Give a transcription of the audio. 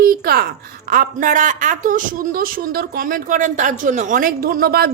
আপনারা এত সুন্দর সুন্দর কমেন্ট করেন, তার জন্য অনেক ধন্যবাদ।